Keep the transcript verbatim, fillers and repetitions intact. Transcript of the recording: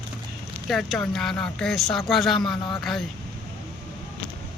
တက်ကြောင်ညာနော်ကဲစာကွာစားမှာနော်ခိုင်။